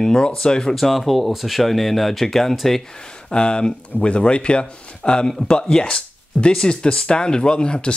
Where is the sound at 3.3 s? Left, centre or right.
Left.